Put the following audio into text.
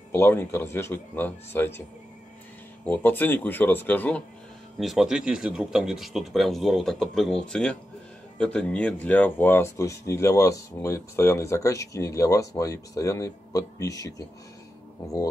Плавненько развешивать на сайте. Вот, по ценнику еще раз скажу. Не смотрите, если вдруг там где-то что-то прям здорово так подпрыгнуло в цене. Это не для вас. То есть не для вас мои постоянные заказчики, не для вас мои постоянные подписчики. Вот.